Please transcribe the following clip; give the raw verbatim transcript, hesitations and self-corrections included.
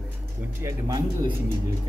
Kunci ada mangga sini je.